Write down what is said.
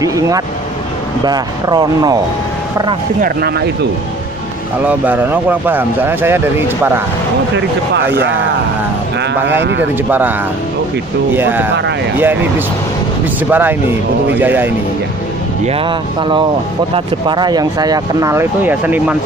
Diingat Mbah Rono. Pernah dengar nama itu? Kalau Mbah Rono kurang paham, soalnya saya dari Jepara. Oh, dari Jepara. Iya, penumpangnya ini dari Jepara. Oh gitu. Iya. Oh, Jepara ya. Iya, ini bis Jepara ini, Putu Wijaya ini. Iya. Ya, kalau kota Jepara yang saya kenal itu ya seniman.